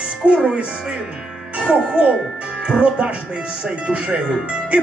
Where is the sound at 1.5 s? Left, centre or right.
Right.